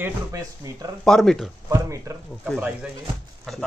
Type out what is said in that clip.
8 रुपये मीटर पर मीटर। पर मीटर का प्राइस है ये।